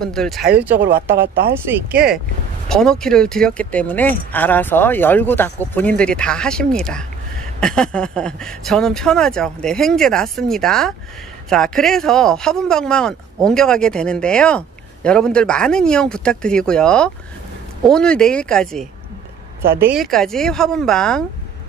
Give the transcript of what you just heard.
분들 자율적으로 왔다 갔다 할 수 있게 번호키를 드렸기 때문에 알아서 열고 닫고 본인들이 다 하십니다. 저는 편하죠. 네, 횡재 났습니다. 자, 그래서 화분방만 옮겨가게 되는데요. 여러분들 많은 이용 부탁드리고요. 오늘 내일까지, 자, 내일까지 화분방.